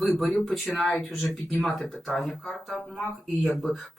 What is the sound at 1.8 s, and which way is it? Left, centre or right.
Speech, centre.